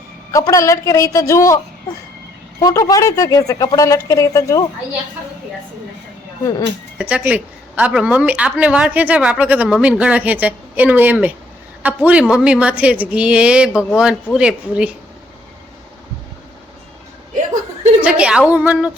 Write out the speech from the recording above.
કપડા લટકે રહી તો જુઓ, ફોટો પાડે તો કે છે કપડા લટકે રહી તો જુઓ. ચકલી, આપણે મમ્મી આપને વાળ ખેંચાય, પણ આપણે કરતા મમ્મીને ઘણા ખેંચાય. એનું એમ હે. આ પૂરી મમ્મી માથે જ ગઈ. હે ભગવાન, પૂરેપૂરી. ચકી આવું મન.